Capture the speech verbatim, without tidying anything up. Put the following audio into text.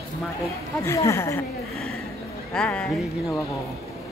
Mako. Bye. Giniginawa ko.